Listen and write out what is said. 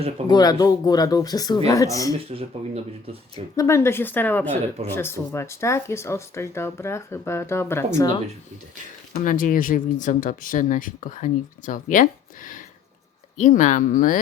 Że powinno być, Góra, dół, góra, dół przesuwać. Wiem, ale myślę, że powinno być dosyć. No będę się starała No, ale w porządku. przesuwać, tak? Jest ostrość dobra, chyba dobra, co? Powinno być widać. Mam nadzieję, że widzą dobrze nasi kochani widzowie. I mamy.